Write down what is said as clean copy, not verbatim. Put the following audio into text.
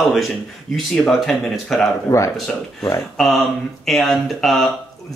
Television, you see about 10 minutes cut out of every episode. Right. And